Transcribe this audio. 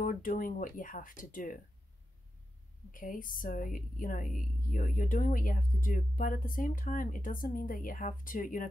You're doing what you have to do. Okay, so, you're doing what you have to do, but at the same time, it doesn't mean that you have to,